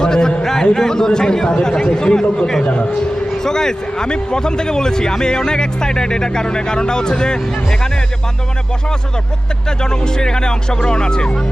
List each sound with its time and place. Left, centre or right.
0.0 s speech: centre
0.4 s a sound: centre
0.8 s a man's voice: centre
9.6 s speech: centre